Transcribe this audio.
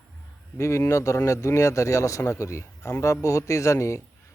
বিভিন্ন ধরনের দুনিয়াদারি আলোচনা করি। আমরা বহুতেই জানি।